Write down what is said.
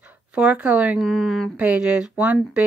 4 coloring pages, 1 big